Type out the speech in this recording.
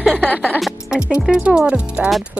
I think there's a lot of bad